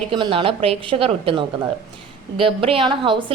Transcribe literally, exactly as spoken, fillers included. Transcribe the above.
ക്കുമെന്നാണ് പ്രേക്ഷകർ ഉറ്റുനോക്കുന്നത്. ഗബ്രിയാണ് ഹൗസിൽ.